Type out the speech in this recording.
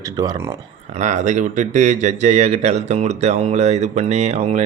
விட்டுட்டு வரணும். ஆனால் அதை விட்டுட்டு ஜட்ஜ் ஐயா கிட்ட அழுத்தம் கொடுத்து அவங்கள இது பண்ணி அவங்கள.